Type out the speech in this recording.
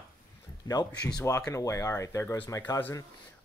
Nope, she's walking away. All right, there goes my cousin.